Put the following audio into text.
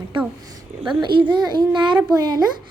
കേട്ടോ. അപ്പം ഇത് ഈ നേരെ പോയാൽ.